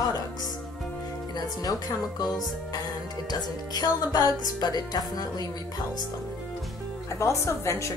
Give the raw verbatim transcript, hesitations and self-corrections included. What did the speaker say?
Products. It has no chemicals and it doesn't kill the bugs, but it definitely repels them. I've also ventured